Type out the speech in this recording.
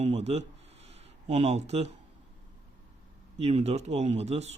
Olmadı. 16, 24 olmadı.